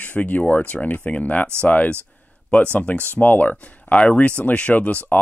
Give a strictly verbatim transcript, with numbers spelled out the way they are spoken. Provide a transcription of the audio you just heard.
Figuarts or anything in that size, but something smaller. I recently showed this